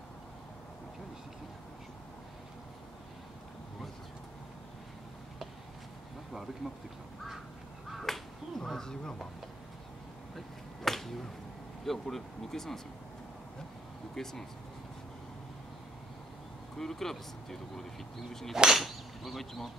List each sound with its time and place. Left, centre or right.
6.3 s whip: centre
7.9 s a sound: centre
10.3 s a sound: centre
11.8 s speech: centre
14.1 s speech: centre
16.7 s speech: centre
18.5 s whip: centre